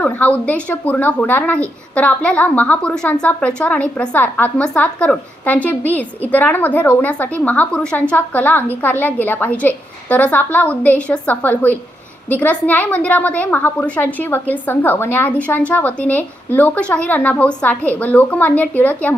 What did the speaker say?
हा उद्देश पूर्ण होणार नाही, तर आपल्याला महापुरुषांचा प्रचार आणि प्रसार आत्मसात करून त्यांचे बीज इतरांमध्ये रोवण्यासाठी महापुरुषांच्या कला अंगीकारल्या गेल्या पाहिजे, तरच आपला उद्देश सफल होईल. दिग्रस न्याय मंदिरामध्ये महापुरुषांची वकील संघ व न्यायाधीशांच्या वतीने लोकशाहीर अण्णाभाऊ साठे व लोकमान्य टिळक या.